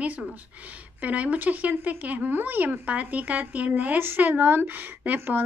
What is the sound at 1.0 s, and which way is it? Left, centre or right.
Speech, right.